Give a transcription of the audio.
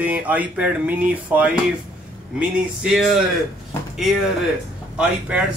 iPad mini 5, mini 6, Air, iPad।